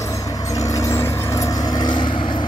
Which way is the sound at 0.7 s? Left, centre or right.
Left.